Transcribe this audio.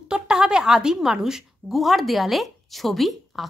উত্তরটা হবে আদিম মানুষ গুহার দেয়ালে ছবি।